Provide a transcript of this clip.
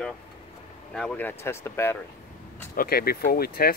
Now we're gonna test the battery. Okay, before we test,